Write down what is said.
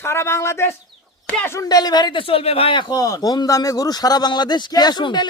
Sara Bangladesh cash on ডেলিভারিতে চলবে ভাই এখন। কম দামে গরু সারা বাংলাদেশ cash on.